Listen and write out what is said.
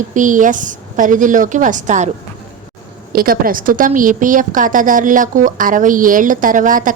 EPS పరిధిలోకి వస్తారు. ఇక ప్రస్తుతం ఈపీఎఫ్ ఖాతాదారులకు 60 ఏళ్ల తర్వాత.